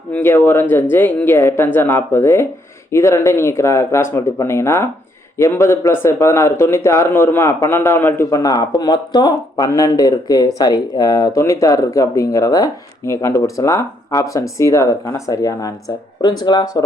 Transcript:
இங்கே ஒரு அஞ்சு அஞ்சு, இங்கே எட்டஞ்சா 40. இதை ரெண்டையும் நீங்கள் கிராஸ் மல்டி பண்ணிங்கன்னா 80 ப்ளஸ் 16 96ன்னு வருமா? 12ஆல் மல்டி பண்ணால் அப்போ மொத்தம் 12 இருக்குது, சாரி, 96 இருக்குது அப்படிங்கிறத நீங்கள் கண்டுபிடிச்சிடலாம். ஆப்ஷன் சி தான் அதற்கான சரியான ஆன்சர். புரிஞ்சுங்களா? ஸோ.